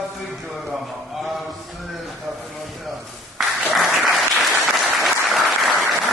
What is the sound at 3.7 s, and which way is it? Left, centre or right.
Applause, centre.